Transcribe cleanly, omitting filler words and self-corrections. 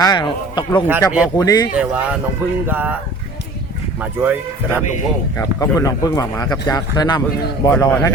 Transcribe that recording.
ตกลงเจ้าบอกคู่นี้ แต่ว่าน้องพึ่งก็ มาช่วยสนามตรงโค้ง ครับขอบคุณน้องพึ่งหมาครับจากสนามบอลอนะ